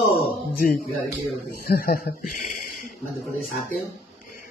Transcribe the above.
जी। मध्य प्रदेश आते हो?